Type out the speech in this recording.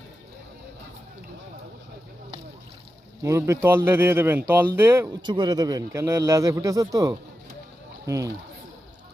মুরব্বী তল দিয়ে দিয়ে দেবেন, তল দিয়ে উঁচু করে দেবেন, কেন লেজে ফুটেছে তো। হুম।